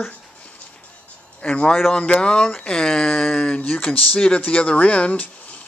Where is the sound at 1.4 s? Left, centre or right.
Left.